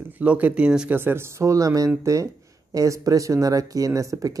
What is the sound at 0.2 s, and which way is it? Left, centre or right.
Speech, centre.